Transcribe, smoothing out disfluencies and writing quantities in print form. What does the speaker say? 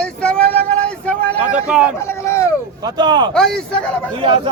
কতক্ষণ? কত? 2000।